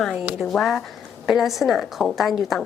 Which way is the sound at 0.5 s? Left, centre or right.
Centre.